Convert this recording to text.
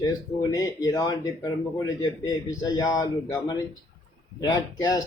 చేస్తూనే ఇలాంటి ప్రముఖులు చెప్పే విషయాలు గమనించి బ్రాడ్కాస్ట్.